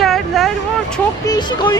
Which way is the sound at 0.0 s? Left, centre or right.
Centre.